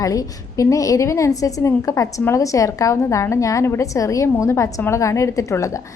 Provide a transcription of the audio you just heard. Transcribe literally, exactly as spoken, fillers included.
പിന്നെ എരിവിനനുസരിച്ച് നിങ്ങൾക്ക് പച്ചമുളക് ചേർക്കാവുന്നതാണ്. ഞാനിവിടെ ചെറിയ മൂന്ന് പച്ചമുളകാണ് എടുത്തിട്ടുള്ളത്.